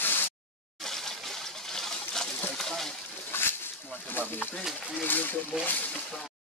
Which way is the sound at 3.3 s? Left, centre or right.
Left.